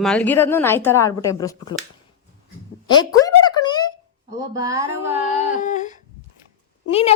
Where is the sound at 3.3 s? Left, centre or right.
Centre.